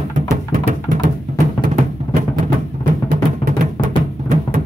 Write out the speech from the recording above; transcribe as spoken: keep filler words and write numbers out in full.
(no speech)